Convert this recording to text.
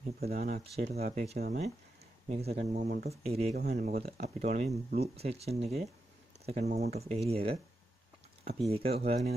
මේ ප්‍රධාන අක්ෂයට සාපේක්ෂව තමයි මේක second moment of area එක හොයන්නේ. මොකද අපිට ඕනේ මේ මුළු සෙක්ෂන් එකේ second moment of area එක. අපි ඒක හොයාගෙන.